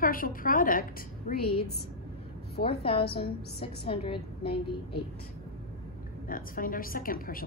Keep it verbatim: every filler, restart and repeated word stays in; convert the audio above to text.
Partial product reads four thousand six hundred ninety-eight. Now let's find our second partial.